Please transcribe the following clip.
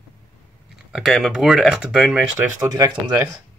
Oké, mijn broer, de echte beunmeester, heeft het al direct ontdekt.